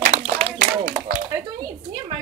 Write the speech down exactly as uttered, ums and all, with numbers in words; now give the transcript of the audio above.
Ale to nic, nie ma.